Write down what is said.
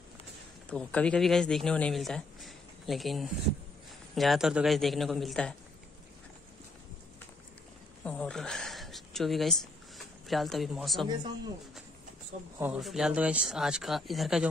तो कभी कभी गाइस देखने को नहीं मिलता है, लेकिन ज़्यादातर तो गाइस देखने को मिलता है। और जो भी गाइस फिलहाल तो अभी मौसम, और फिलहाल तो गाइस आज का इधर का जो।